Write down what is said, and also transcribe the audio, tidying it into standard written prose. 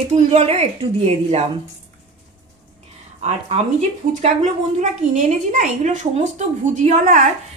তেঁতুল জলেও একটু দিয়ে দিলাম। আর আমি যে ফুচকাগুলো বন্ধুরা কিনে এনেছি না, এগুলো সমস্ত ভুজিওয়ালার।